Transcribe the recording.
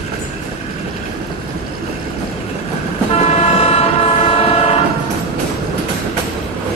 (no speech)